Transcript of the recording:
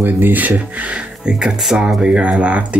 Dice cazzate, galattiche.